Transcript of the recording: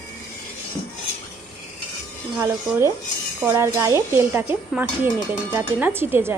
ভালো করে কড়ার গায়ে তেলটাকে মাখিয়ে নেবেন যাতে না ছিটে যায়।